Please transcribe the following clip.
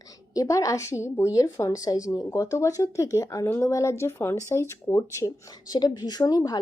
এবার আসি বইয়ের ফন্ট সাইজ নিয়ে। গত বছর থেকে আনন্দমেলার যে ফন্ট সাইজ করছে সেটা ভীষণই ভালো।